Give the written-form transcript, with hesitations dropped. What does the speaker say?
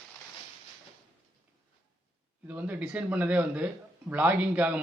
இது வந்து டிசைன் பண்ணதே வந்து விளாகிங்காக.